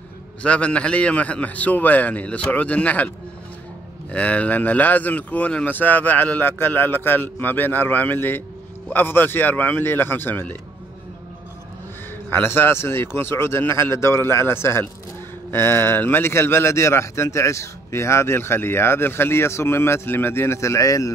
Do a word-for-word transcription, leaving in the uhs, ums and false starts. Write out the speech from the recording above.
المسافة النحلية محسوبة يعني لصعود النحل، لأن لازم تكون المسافة على الأقل على الأقل ما بين أربعة ملي، وأفضل شيء أربعة ملي إلى خمسة ملي، على أساس يكون صعود النحل للدور الأعلى سهل. الملكة البلدي راح تنتعش في هذه الخلية. هذه الخلية صممت لمدينة العين.